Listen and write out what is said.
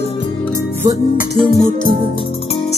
Vẫn thương một thời.